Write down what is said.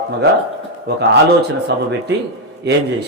ఒక ఆలోచన సభ పెట్టి ఏం చేసి.